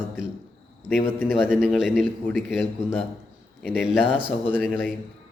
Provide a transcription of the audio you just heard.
ദൈവത്തിന്റെ വചനങ്ങൾ എന്നിൽ കൂടി കേൾക്കുന്ന എന്റെ എല്ലാ സഹോദരങ്ങളെയും.